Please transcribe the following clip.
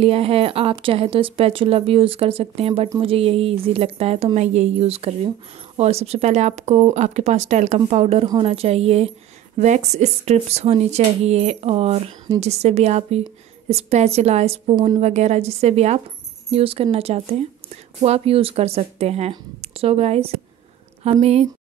लिया है। आप चाहे तो स्पैचुला भी यूज़ कर सकते हैं, बट मुझे यही इजी लगता है तो मैं यही यूज़ कर रही हूँ। और सबसे पहले आपको आपके पास टेलकम पाउडर होना चाहिए, वैक्स स्ट्रिप्स होनी चाहिए, और जिससे भी आप स्पैचुला, स्पून वगैरह जिससे भी आप यूज़ करना चाहते हैं वो आप यूज़ कर सकते हैं। सो गाइस, हमें।